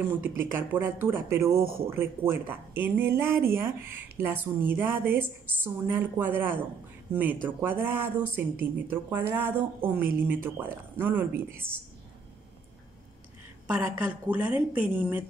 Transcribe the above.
Multiplicar por altura, pero ojo, recuerda, en el área las unidades son al cuadrado, metro cuadrado, centímetro cuadrado o milímetro cuadrado, no lo olvides. Para calcular el perímetro